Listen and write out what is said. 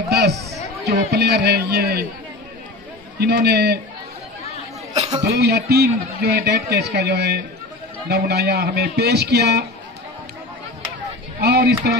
10 जो प्लेयर है, ये इन्होंने 2 या 3 जो है डेड कैच का जो है नमूना यहाँ हमें पेश किया और इस तरह।